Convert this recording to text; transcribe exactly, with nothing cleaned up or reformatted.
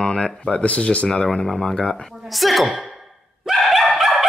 On it, but this is just another one that my mom got. Sick 'em!